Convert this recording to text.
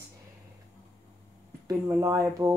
Been reliable.